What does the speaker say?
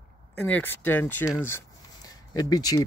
And the extensions, it'd be cheap.